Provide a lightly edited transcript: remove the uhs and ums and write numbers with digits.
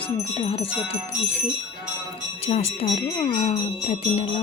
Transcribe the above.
సంకటహర చతుర్దశి చేస్తారు. ప్రతి నెల.